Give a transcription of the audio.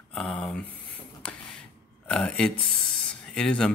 It is a